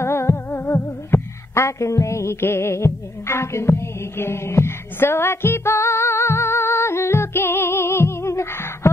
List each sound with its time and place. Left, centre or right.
0.0 s music: left